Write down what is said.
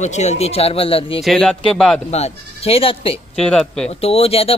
बच्चे डालती है, चार बार डालती है। 6 दांत के बाद? बाद 6 दांत पे। 6 दांत पे। तो वो ज्यादा।